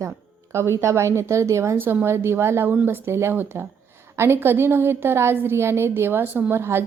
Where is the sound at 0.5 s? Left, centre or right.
Right.